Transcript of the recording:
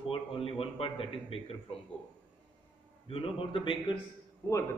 For only one part, that is Baker from Goa. Do you know about the bakers? Who are the